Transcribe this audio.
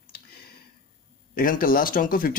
এখানকার লাস্ট অঙ্ক 50।